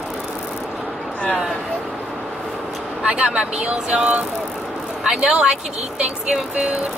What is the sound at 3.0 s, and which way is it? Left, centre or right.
Speech, right.